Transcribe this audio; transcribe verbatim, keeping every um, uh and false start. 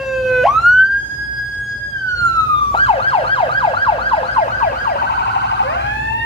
(no speech)